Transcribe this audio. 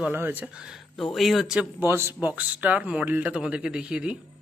বলা হয়েছে। তো এই হচ্ছে বক্সটার মডেলটা তোমাদেরকে দেখিয়ে দিই।